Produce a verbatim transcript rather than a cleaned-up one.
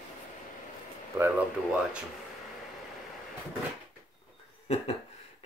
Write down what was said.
But I love to watch them.